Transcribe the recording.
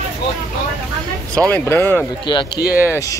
Só lembrando que aqui é